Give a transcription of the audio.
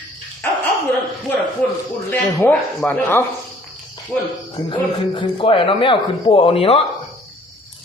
เอาพูดพูดพูดพูดแรง ได้หกบาทเอา พูด ขึ้นขึ้นขึ้นขึ้นก้อยเอาเนาะแมวขึ้นโป้เอานี่เนาะ